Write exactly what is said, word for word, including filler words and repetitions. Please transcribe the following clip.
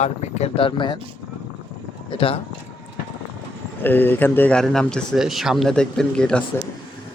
Army cantonment এটা। এই এখান দিয়ে গাড়ি নামতেছে, সামনে দেখবেন গেট আছে।